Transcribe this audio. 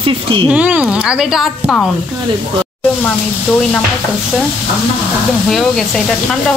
50। আর এটা 8 পাউন্ড। মামি দই নামাই ফেলছে, একদম হয়েও গেছে। এটা ঠান্ডা।